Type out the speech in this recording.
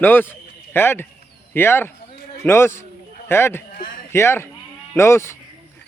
Nose, head, ear, nose, head, ear, nose.